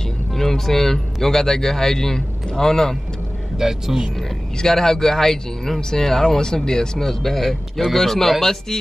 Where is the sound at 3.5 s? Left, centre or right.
Centre.